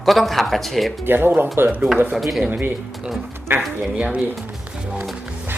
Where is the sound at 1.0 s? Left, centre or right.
Right.